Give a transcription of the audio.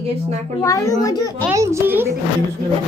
Why we go to LG?